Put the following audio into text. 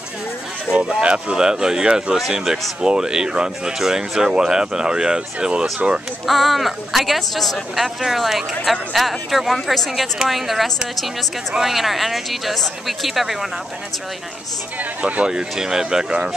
Well, after that, though, you guys really seemed to explode 8 runs in the 2 innings there. What happened? How were you guys able to score? I guess just after one person gets going, the rest of the team just gets going, and our energy just, we keep everyone up, and it's really nice. Talk about your teammate, Becca.